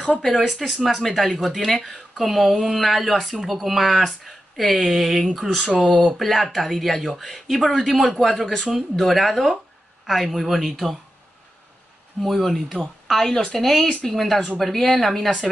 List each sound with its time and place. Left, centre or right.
0.5 s speech: centre
5.8 s speech: centre
6.1 s speech: centre
12.2 s speech: centre